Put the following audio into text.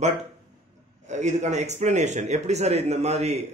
But இதுக்கான explanation எப்படி sir இந்த மாதிரி?